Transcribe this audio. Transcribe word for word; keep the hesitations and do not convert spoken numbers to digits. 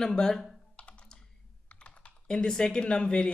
Number in the second num variable.